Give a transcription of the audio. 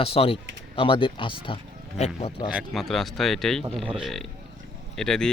Panasonic আমাদের আস্থা, একমাত্র আস্থা। একমাত্র আস্থা এটাই। আমাদের ভরসা। এটা দিয়ে।